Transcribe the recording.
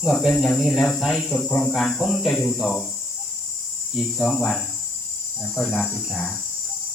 เมื่อเป็นอย่างนี้แล้วไซจบโครงการผมจะอยู่ต่อ อีก2 วัน แล้วก็ลาสิกขา